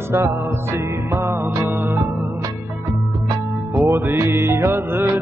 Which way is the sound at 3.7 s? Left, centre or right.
Right.